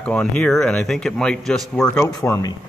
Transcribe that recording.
On here, and I think it might just work out for me.